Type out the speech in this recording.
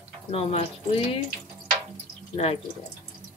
نامطبوعی نگیره.